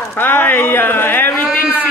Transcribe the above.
Hiya, everything.